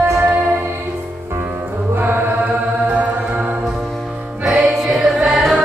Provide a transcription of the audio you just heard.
Heal the world, make it a better.